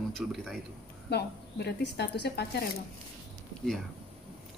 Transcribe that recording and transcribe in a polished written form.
Muncul berita itu. Bang, berarti statusnya pacar ya, Bang? Iya.